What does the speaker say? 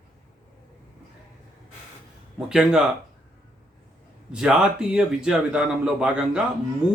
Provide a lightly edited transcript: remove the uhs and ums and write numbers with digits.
ముఖ్యంగా జాతీయ విద్యా విధానంలో భాగంగా